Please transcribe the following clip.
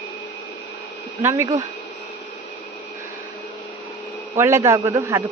ನಮಿಗೂ ಒಳ್ಳೆಯದಾಗೋದು ಅದು.